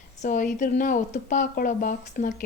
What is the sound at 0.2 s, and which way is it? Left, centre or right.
Speech, left.